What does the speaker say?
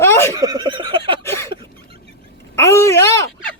아우, 야!